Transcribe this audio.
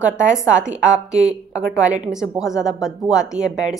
करता है। साथ ही आपके अगर टॉयलेट में से बहुत ज़्यादा बदबू आती है, बैड।